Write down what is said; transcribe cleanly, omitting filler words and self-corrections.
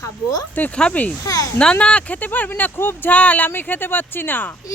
খাবো। তুই খাবি? হ্যাঁ। না না, খেতে পারবি না, খুব ঝাল, আমি খেতে পারছি না।